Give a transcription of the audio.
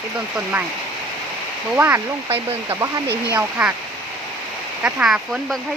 ไปเบิ่งต้นไม้ เมื่อวานลงไปเบิ่งกับบ่ทันได้เหี่ยวคัก กะถาฝนเบิ่งพ